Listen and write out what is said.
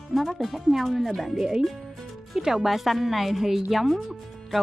Nó rất là khác nhau nên là bạn để ý. Cái trầu bà xanh này thì giống trầu.